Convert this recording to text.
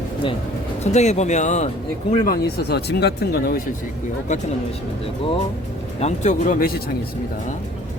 네, 천장에 보면 그물망이 있어서 짐 같은 거 넣으실 수 있고요. 옷 같은 거 넣으시면 되고, 양쪽으로 메쉬창이 있습니다.